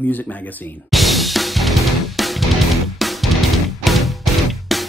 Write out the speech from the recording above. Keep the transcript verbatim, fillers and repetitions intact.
Music Magazine.